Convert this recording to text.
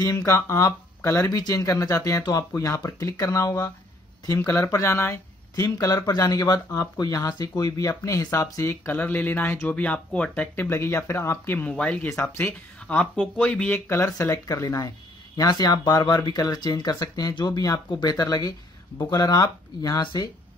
Theme का आप colour भी चेंज करना चाहते हैं तो आपको यहाँ पर क्लिक करना होगा, थीम कलर पर जाना है। थीम कलर पर जाने के बाद आपको यहाँ से कोई भी अपने हिसाब से एक कलर ले लेना है, जो भी आपको अट्रैक्टिव लगे या फिर आपके मोबाइल के हिसाब से आपको कोई भी एक कलर सेलेक्ट कर लेना है। यहाँ से आप बार बार भी कलर चेंज कर सकते हैं, जो भी आपको बेहतर लगे वो कलर आप यहाँ से।